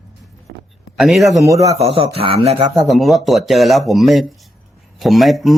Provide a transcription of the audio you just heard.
อันนี้ถ้าสมมุติว่าขอสอบถามนะครับ ถ้าสมมุติว่าตรวจเจอแล้วผมไม่